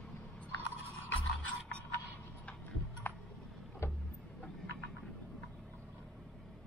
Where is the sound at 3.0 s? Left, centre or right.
Left.